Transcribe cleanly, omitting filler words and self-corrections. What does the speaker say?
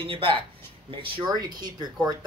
You back. Make sure you keep your core.